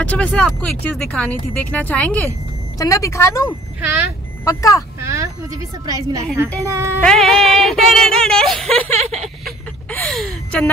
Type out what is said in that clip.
अच्छा वैसे आपको एक चीज दिखानी थी, देखना चाहेंगे? चंदा दिखा दूं? हाँ। पक्का? हाँ, मुझे भी सरप्राइज मिला था। चंदा।